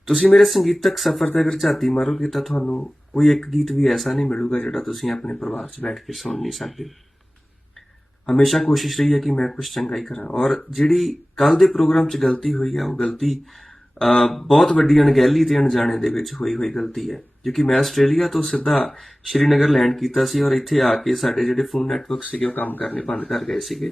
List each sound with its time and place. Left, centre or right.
0.0 s speech: centre
4.3 s speech: left
4.6 s speech: centre
8.4 s speech: centre
22.5 s speech: left
22.8 s speech: left
23.3 s speech: centre